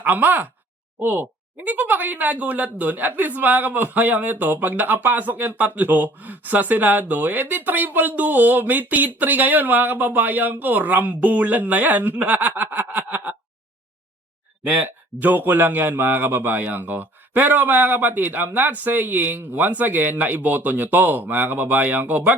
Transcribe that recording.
Ama. Oh, hindi pa ba kayo nagulat doon? At least, mga kababayan, ito, pag nakapasok yung tatlo sa Senado, eh di triple duo, may T3 ngayon, mga kababayan ko. Rambulan na yan. Ne, joke ko lang yan, mga kababayan ko. Pero mga kapatid, I'm not saying, once again, na iboto nyo to, mga kababayan ko.